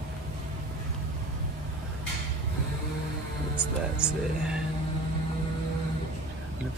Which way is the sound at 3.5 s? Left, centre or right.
Centre.